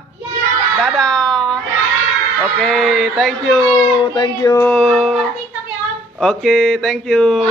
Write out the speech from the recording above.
Iya. Dadah. Oke, thank you, thank you. TikTok ya, Om. Oke, thank you.